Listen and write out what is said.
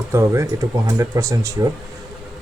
হবে, এটুকু 100% শিওর।